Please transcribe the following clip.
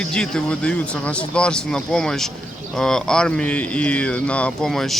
Кредиты выдаются государству на помощь армии и на помощь.